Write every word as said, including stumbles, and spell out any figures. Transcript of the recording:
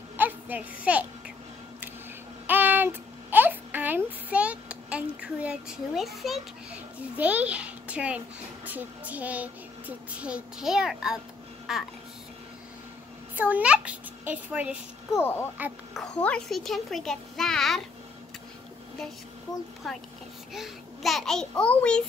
If they're sick. And if I'm sick and Kuya too is sick, they turn to take to take care of us. So next is for the school. Of course, we can't forget that. The school part is that I always